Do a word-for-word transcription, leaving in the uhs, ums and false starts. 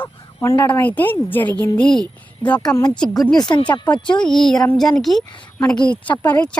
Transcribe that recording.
ఉండడం అయితే జరిగింది. ఇది ఒక మంచి గుడ్ న్యూస్ అని చెప్పొచ్చు. ఈ రంజాన్కి మనకి చెప్పారు.